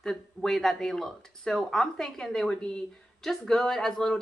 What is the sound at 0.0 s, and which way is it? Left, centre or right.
Speech, centre.